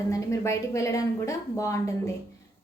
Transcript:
మీరు బయటికి వెళ్ళడానికి కూడా బాగుంటుంది.